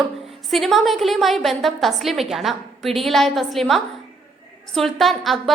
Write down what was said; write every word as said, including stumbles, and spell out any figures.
Cinema മേഖലയുമായി ബന്ധം തസ്ലിമയ്ക്കാണ്. പിടിയിലായ തസ്ലിമ സുൽത്താൻ അക്ബർ.